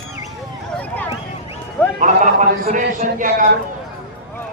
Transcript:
ములకలపల్లి సురేష్ సంధ్య గారు.